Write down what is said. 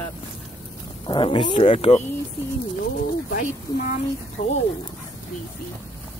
All right, Mr. Echo. Easy, no bite mommy's toes, Leafy.